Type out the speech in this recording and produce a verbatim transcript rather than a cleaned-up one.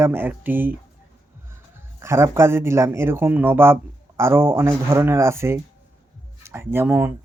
একটি খারাপ কাজে দিলাম। এরকম নবাব আরও অনেক ধরনের আছে, যেমন।